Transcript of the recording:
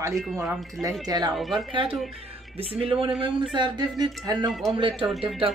Aleykum wa rahmatullahi taala wa barakatuh. Bisimilla moon e Maimouna Sarr Defnit. Hande noon ko omelette taw defda.